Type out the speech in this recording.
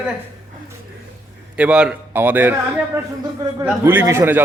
এবার আমাদের গুলি মিশনে।